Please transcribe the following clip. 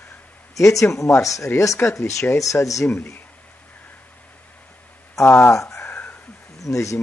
Этим Марс резко отличается от Земли. А на Земле